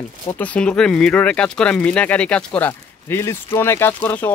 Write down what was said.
কত সুন্দর করে মিররের কাজ করা, মিনাকারি কাজ করা, রিল স্টোনের কাজ করা।